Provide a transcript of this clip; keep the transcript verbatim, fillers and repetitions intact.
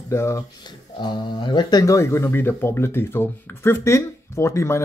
The uh, rectangle is going to be the probability. So fifteen, forty minus